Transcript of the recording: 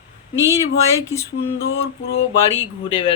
নির্ভয়ে কি সুন্দর পুরো বাড়ি ঘুরে বেড়ায়।